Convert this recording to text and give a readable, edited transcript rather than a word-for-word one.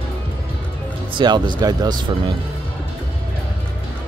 Let's see how this guy does for me.